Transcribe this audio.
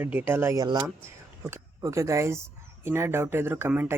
Detail ಆಗಿ ಎಲ್ಲ. Okay okay guys, ಇನ್ನೂ ಡೌಟ್ ಇದ್ದರೂ ಕಮೆಂಟ್.